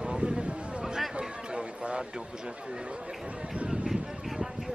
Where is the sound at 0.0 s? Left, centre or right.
Right.